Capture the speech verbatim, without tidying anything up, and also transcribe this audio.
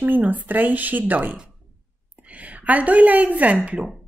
Minus trei și doi. Al doilea exemplu.